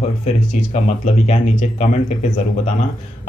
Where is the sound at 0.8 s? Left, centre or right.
Left.